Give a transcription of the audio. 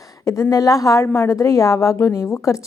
ಇದನ್ನೆಲ್ಲ ಹಾಳು ಮಾಡಿದ್ರೆ ಯಾವಾಗಲೂ ನೀವು ಖರ್ಚು.